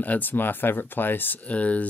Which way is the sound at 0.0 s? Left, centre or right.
Left.